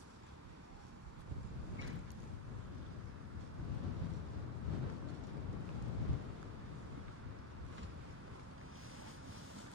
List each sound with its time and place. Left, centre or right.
3.5 s thunder: left